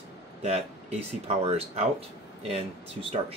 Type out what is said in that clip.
that AC power is out and to start